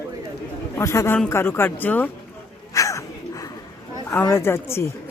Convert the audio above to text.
অসাধারণ কারুকার্য। আমরা যাচ্ছি।